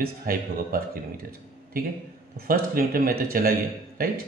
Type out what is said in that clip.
5 होगा पर किलोमीटर, ठीक है। तो फर्स्ट किलोमीटर मैं तो चला गया, राइट।